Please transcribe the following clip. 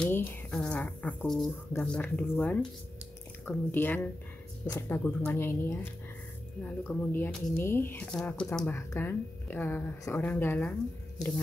Ini aku gambar duluan, kemudian beserta gunungannya ini ya. Lalu kemudian ini aku tambahkan seorang dalang dengan.